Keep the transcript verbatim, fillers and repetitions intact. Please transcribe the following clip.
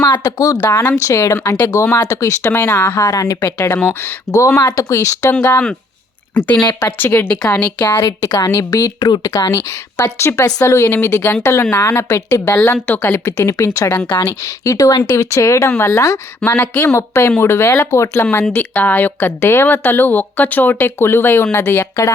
గోమాతకు దానం చేయడం అంటే గోమాతకు ఇష్టమైన ఆహారాన్ని పెట్టడము, గోమాతకు ఇష్టంగా తినే పచ్చిగడ్డి కానీ, క్యారెట్ కానీ, బీట్రూట్ కానీ, పచ్చి పెసలు ఎనిమిది గంటలు నానపెట్టి బెల్లంతో కలిపి తినిపించడం కానీ, ఇటువంటివి చేయడం వల్ల మనకి ముప్పై మూడు వేల కోట్ల మంది ఆ యొక్క దేవతలు ఒక్కచోటే కొలువై ఉన్నది ఎక్కడ?